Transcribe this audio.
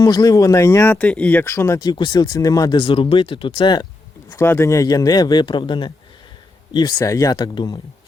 Можливо, найняти, і якщо на тій косилці нема де заробити, то це вкладення є невиправдане. І все, я так думаю.